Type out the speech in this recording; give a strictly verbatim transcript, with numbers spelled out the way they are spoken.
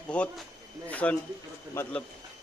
बहुत सन मतलब।